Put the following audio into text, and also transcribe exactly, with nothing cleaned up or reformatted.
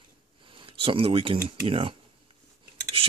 Something that we can, you know, share.